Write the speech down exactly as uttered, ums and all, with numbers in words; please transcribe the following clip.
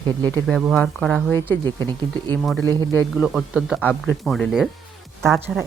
হেডলাইটের ব্যবহার করা হয়েছে, যেখানে কিন্তু এই মডেলের হেডলাইটগুলো অত্যন্ত আপগ্রেড মডেলের। তাছাড়া।